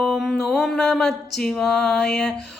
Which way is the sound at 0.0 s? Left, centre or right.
Centre.